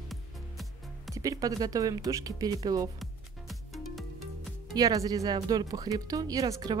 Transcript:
Теперь подготовим тушки перепелов. Я разрезаю вдоль по хребту и раскрываю.